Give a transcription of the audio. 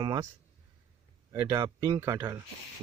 মাস। এটা পিঙ্ক কাঁঠাল।